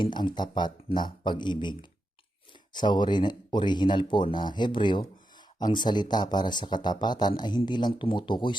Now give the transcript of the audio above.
Ang tapat na pag-ibig. Sa orihinal po na Hebreo, ang salita para sa katapatan ay hindi lang tumutukoy